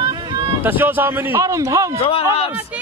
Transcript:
That's yours, Harmony. Arm, hands, Go on, Harms.